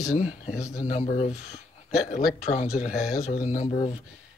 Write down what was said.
Is the number of electrons that it has, or the number of